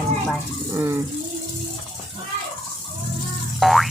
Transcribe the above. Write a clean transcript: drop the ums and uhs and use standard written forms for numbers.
Bye.